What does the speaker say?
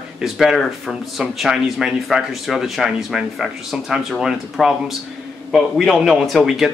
is better from some Chinese manufacturers to other Chinese manufacturers. Sometimes you run into problems, but we don't know until we get